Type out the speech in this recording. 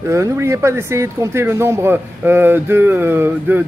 N'oubliez pas d'essayer de compter le nombre de